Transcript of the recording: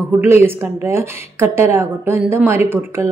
ஹுட்டில் use பண்ணுற cutter ஆகட்டும், இந்த மாதிரி பொருட்கள்.